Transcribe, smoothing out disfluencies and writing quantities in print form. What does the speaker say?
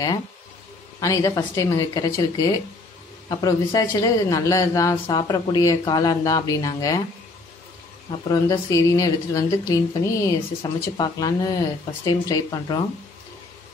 ஆனால் இதான் first time எங்களுக்கு கிடச்சிருக்கு. அப்புறம் விசாரிச்சது இது நல்லது தான், சாப்பிடக்கூடிய காளான் தான் அப்படின்னாங்க. அப்புறம் வந்து சரின்னு எடுத்துகிட்டு வந்து க்ளீன் பண்ணி சமைச்சு பார்க்கலான்னு first time try பண்ணுறோம்.